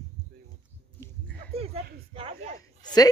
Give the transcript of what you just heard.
Sei.